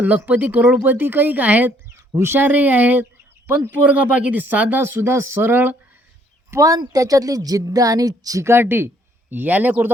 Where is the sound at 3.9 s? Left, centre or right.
Right.